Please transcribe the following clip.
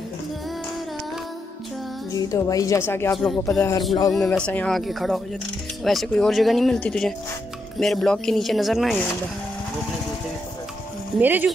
जी तो भाई जैसा कि आप लोगों को पता है हर ब्लॉग में वैसा यहाँ आके खड़ा हो जाता। वैसे कोई और जगह नहीं मिलती तुझे? मेरे ब्लॉग के नीचे नज़र ना आए मेरे जूते।